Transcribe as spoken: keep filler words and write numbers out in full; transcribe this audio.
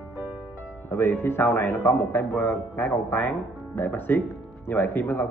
Bởi vì phía sau này nó có một cái cái con tán để mà siết. Như vậy khi mà